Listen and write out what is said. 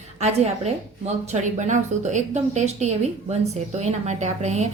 આજે આપણે મગછડી બનાવશું તો એકદમ ટેસ્ટી એવી બનશે. તો એના માટે આપણે અહીંયા